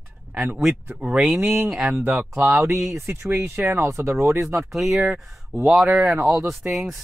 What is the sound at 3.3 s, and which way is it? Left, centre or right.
Speech, right.